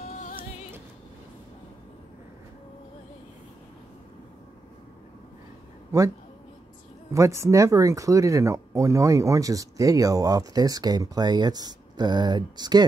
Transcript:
What's never included in Annoying Orange's video of this gameplay, it's the skin.